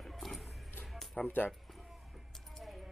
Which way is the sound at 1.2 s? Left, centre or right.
Left.